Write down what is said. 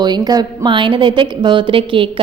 ఇంకా మా ఆయనదైతే birthday cake.